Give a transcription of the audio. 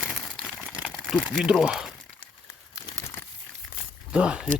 Тут відро. Да, я.